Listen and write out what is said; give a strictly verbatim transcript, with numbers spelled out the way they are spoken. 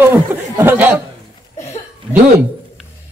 এক, দুই।